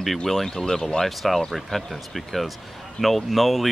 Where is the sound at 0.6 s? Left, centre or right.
Centre.